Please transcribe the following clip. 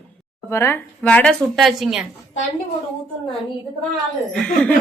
அப்புறம் வடை சுட்டாச்சுங்க. தண்ணி போட்டு ஊத்துனா நீ இதுக்குதான் ஆளு.